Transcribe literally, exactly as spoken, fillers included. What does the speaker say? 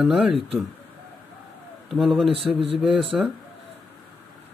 Written. তোমালোকে নিশ্চয় বুজি পাই আছা।